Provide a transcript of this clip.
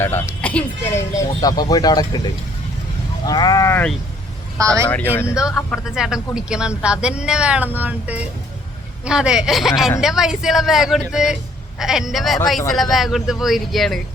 മൂത്തപ്പ പോയിട്ട് അവിടെ ഉണ്ട്. അവൻ എന്തോ അപ്പുറത്തെ ചേട്ടൻ കുടിക്കണുണ്ട്, അതന്നെ വേണമെന്ന് പറഞ്ഞിട്ട്. അതെ, എന്റെ പൈസയുള്ള ബാഗ് കൊടുത്ത്, എന്റെ പൈസയുള്ള ബാഗ് കൊടുത്ത് പോയിരിക്കാണ്.